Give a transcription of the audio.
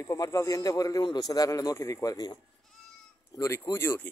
ഇപ്പോൾ മറ്റത് എന്റെ പുറകിൽ ഉണ്ട്. സാധാരണ നോക്കി നിൽക്കുമായിരുന്നു ഞാൻ. ನೋಡಿ, ಕೂಜಿ നോക്കി.